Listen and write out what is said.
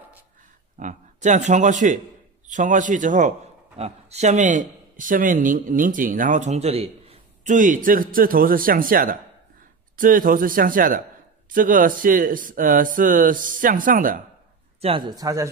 啊，这样穿过去，穿过去之后啊，下面拧紧，然后从这里，注意这头是向下的，这一头是向下的，这个是向上的，这样子插下去。